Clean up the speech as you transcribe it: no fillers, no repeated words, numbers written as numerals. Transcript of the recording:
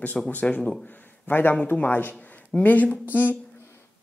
Pessoa que você ajudou. Vai dar muito mais. Mesmo que